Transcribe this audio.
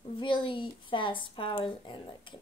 really fast powers and that can